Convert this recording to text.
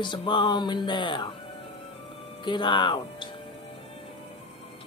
There's a bomb in there. Get out.